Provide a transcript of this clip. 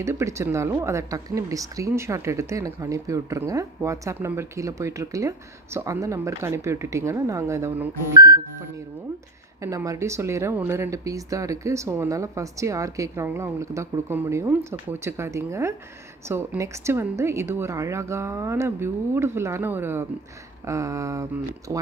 எது பிடிச்சிருந்தாலும் அதை டக்குன்னு இப்படி ஸ்க்ரீன்ஷாட் எடுத்து எனக்கு அனுப்பி விட்ருங்க. வாட்ஸ்அப் நம்பர் கீழே போயிட்டுருக்கு இல்லையா, ஸோ அந்த நம்பருக்கு அனுப்பி விட்டுட்டிங்கன்னா நாங்கள் இதை உங்களுக்கு புக் பண்ணிடுவோம். நான் மறுபடியும் சொல்லிடுறேன், 1-2 பீஸ் தான் இருக்குது. ஸோ அதனால் ஃபஸ்ட்டு யார் கேட்குறாங்களோ அவங்களுக்கு தான் கொடுக்க முடியும். ஸோ கோச்சிக்காதீங்க. ஸோ நெக்ஸ்ட்டு வந்து இது ஒரு அழகான பியூட்டிஃபுல்லான ஒரு